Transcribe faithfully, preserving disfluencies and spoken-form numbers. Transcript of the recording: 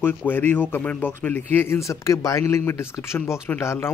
कोई क्वेरी हो comment box में लिखिए। इन सबके बाइंग लिंक मैं डिस्क्रिप्शन बॉक्स में डाल रहा हूँ।